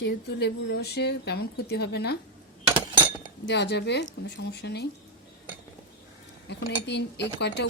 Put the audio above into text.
যেহেতু লেবুর রসে তেমন ক্ষতি হবে না, দেওয়া যাবে, কোনো সমস্যা নেই। এখন এই কয়টা।